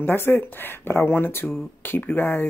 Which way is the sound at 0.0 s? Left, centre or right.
Left.